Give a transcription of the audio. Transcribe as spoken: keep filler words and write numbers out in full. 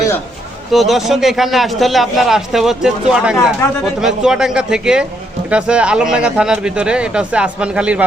তো দর্শক, এখানে আসতে হলে আপনার আসতে হচ্ছে চুয়াডাঙ্গা। প্রথমে চুয়াডাঙ্গা থেকে, এটা হচ্ছে আলমডাঙ্গা থানার ভিতরে, এটা হচ্ছে আসমানখালীর।